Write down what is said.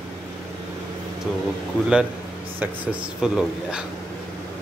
तो cooler successful हो गया।